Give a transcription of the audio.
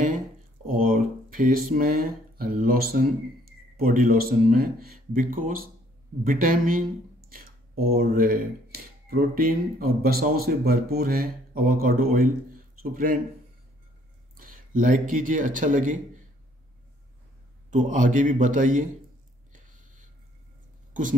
और फेस में, lotion, body lotion में, because vitamin और प्रोटीन और वसाओं से भरपूर है avocado oil. So friend, like कीजिए, अच्छा लगे तो आगे भी बताइए। कुछ।